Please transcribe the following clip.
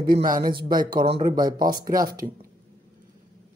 Be managed by coronary bypass grafting.